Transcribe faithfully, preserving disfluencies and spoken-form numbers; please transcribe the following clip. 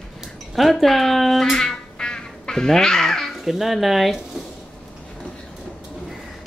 All done. Good night. Good night night.